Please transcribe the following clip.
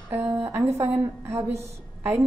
Angefangen habe ich eigentlich.